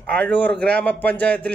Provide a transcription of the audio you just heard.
അഴൂർ ഗ്രാമപഞ്ചായത്തിൽ.